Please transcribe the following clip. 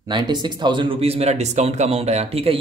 96,000 rupees मेरा discount का amount आया, ठीक है।